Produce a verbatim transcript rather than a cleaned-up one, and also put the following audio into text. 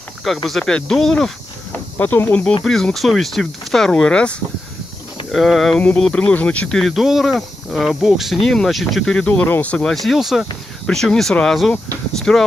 Как бы за пять долларов. Потом он был призван к совести второй раз. Ему было предложено четыре доллара. Бог с ним, значит, четыре доллара он согласился. Причем не сразу. Сперва